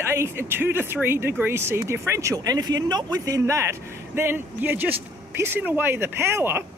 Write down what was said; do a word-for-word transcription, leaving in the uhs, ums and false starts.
A two to three degrees C differential. And if you're not within that, then you're just pissing away the power.